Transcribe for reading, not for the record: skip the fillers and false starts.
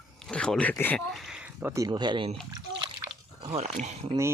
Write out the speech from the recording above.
เขาเลือกแก ก็ตีนบ่แพ้เลยนี่ โอ้โห นี่